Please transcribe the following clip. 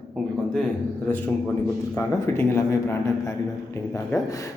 உங்களுக்கு வந்து rest room பண்ணி கொடுத்துருக்காங்க. ஃபிட்டிங் எல்லாமே பிராண்டட் பாரிவேர் ஃபிட்டிங் தாங்க.